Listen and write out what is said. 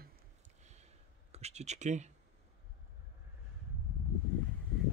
Къщички.